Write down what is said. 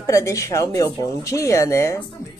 Para deixar o meu bom dia, né?